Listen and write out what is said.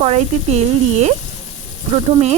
কড়াইতে তেল দিয়ে প্রথমে